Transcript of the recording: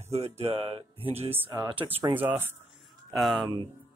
Hood hinges. I took the springs off.